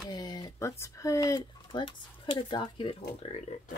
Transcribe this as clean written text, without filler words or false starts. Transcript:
Let's put a document holder in it.